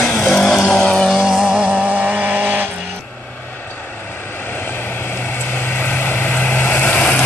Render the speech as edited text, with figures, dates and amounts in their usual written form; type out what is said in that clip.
(no speech)